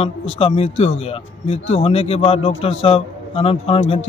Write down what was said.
उसका मृत्यु हो गया। मृत्यु होने के बाद डॉक्टर साहब आनन फानन।